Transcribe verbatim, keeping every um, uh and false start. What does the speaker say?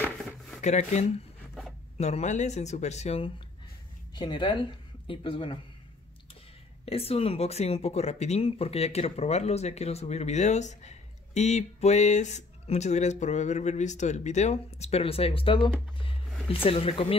Kraken normales en su versión general. Y pues bueno, es un unboxing un poco rapidín porque ya quiero probarlos, ya quiero subir videos. Y pues muchas gracias por haber visto el video, espero les haya gustado y se los recomiendo.